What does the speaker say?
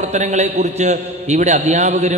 പ്രവർത്തനങ്ങളെക്കുറിച്ച് ഇവിടെ അധ്യാപകരും.